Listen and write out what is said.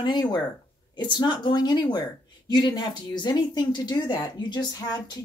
Anywhere. It's not going anywhere. You didn't have to use anything to do that. You just had to